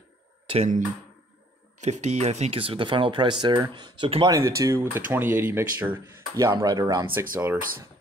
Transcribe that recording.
10.50, I think, is the final price there. So combining the two with the 20/80 mixture, yeah, I'm right around $6.